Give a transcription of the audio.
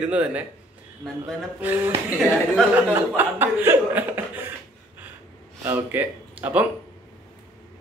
തന്നെ. ഓക്കെ, അപ്പം.